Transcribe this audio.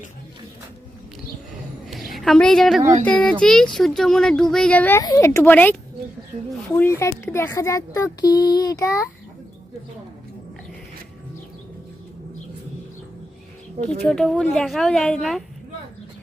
আমরা এই জায়গাটা ঘুরতে এসেছি। সূর্য মনে হয় ডুবেই যাবে একটু পরেই। ফুলটা একটু দেখা যাক তো কি এটা, কি ছোট ফুল দেখাও যায় না।